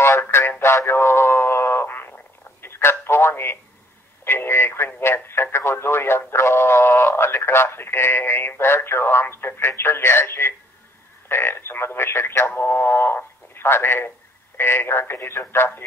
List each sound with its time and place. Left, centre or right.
0.2 s a sound: left
2.6 s telephone: left
4.2 s radio: left
11.2 s speech: left